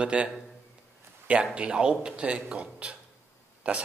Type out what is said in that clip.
Wurde, er glaubte Gott. Das